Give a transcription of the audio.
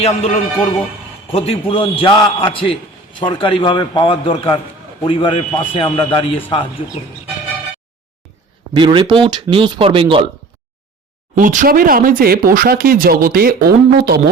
আন্দোলন করব। ক্ষতিপূরণ যা আছে সরকারিভাবে পাওয়ার দরকার, পরিবারের পাশে আমরা দাঁড়িয়ে সাহায্য করব। Bureau report, news for Bengal. উৎসবের আমেজে পোশাকি জগতে অন্যতম।